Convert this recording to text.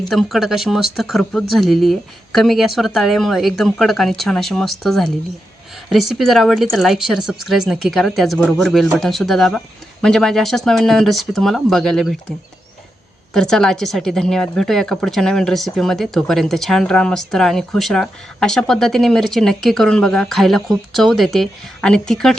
एकदम कडक अशी मस्त खरपूस झालेली आहे. कमी गॅसवर तळल्यामुळे एकदम कडक आणि छान अशी मस्त झालेली आहे. रेसिपी जर आवडली तर like, share, subscribe नक्की करा. त्याचबरोबर बेल बटनसुद्धा दाबा, म्हणजे माझ्या अशाच नवीन नवीन रेसिपी तुम्हाला बघायला भेटतील. तर चला, आजच्यासाठी धन्यवाद. भेटू एका पुढच्या नवीन रेसिपीमध्ये. तोपर्यंत छान राहा, मस्त राहा आणि खुश राहा. अशा पद्धतीने मिरची नक्की करून बघा, खायला खूप चव देते आणि तिखट.